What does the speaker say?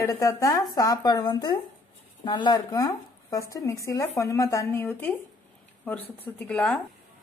எடுத்தால் தான் சாப்பாடு வந்து நல்லாயிருக்கும். ஃபஸ்ட்டு மிக்சியில் கொஞ்சமாக தண்ணி ஊற்றி ஒரு சுற்றி சுற்றிக்கலாம்.